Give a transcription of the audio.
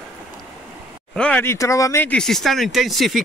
Allora, i ritrovamenti si stanno intensificando.